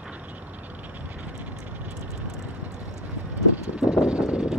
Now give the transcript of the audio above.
(no speech)